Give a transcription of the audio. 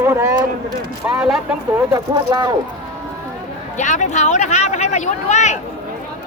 ตัวแทนมารับหนังสือจากพวกเรา อย่าเอาไปเผานะคะเอาไปให้ประยุทธ์ด้วย